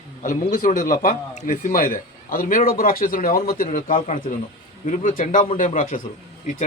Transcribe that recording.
ಅಲ್ಲಿ ಮುಂಗುಸಿ ನೋಡಿರಲ್ಲಪ್ಪ, ಇಲ್ಲಿ ಸಿಂಹ ಇದೆ. ಅದ್ರ ಮೇಲ್ಗಡೆ ಒಬ್ಬ ರಾಕ್ಷಸರು ನೋಡಿ, ಅವನು ಮತ್ತೆ ನೋಡಿ ಕಾಲ್ ಕಾಣ್ತಿರೋನು. ಇವರಿಬ್ರು ಚಂಡಾಮುಂಡ ಎಂಬ ರಾಕ್ಷಸರು. ಈ.